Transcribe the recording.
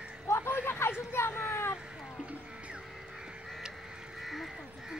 কত ওইটা খাইছুন যে আমার।